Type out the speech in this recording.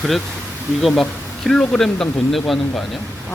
그래? 이거 막 킬로그램당 돈 내고 하는 거 아니야?